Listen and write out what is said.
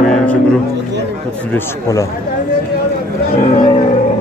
Ham shu 1.35 chiqib qoladi.